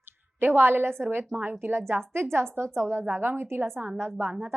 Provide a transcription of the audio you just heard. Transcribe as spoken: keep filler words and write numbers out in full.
तेव्हा आलेल्या सर्वेत महायुतीला जास्तीत जास्त चौदा जागा मिळतील असा अंदाज बांधण्यात.